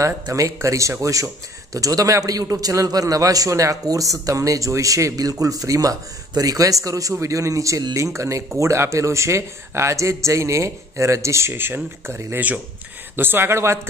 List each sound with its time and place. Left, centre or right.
0.0 s speech: right